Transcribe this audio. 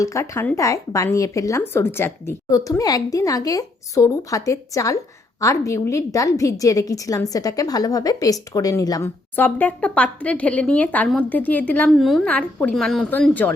হালকা ঠান্ডায় বানিয়ে ফেললাম সরু চাকলি। প্রথমে একদিন আগে সরু ভাতের চাল আর বিউলির ডাল ভিজিয়ে রেখেছিলাম, সেটাকে ভালোভাবে পেস্ট করে নিলাম। সবটা একটা পাত্রে ঢেলে নিয়ে তার মধ্যে দিয়ে দিলাম নুন আর পরিমাণ মতন জল।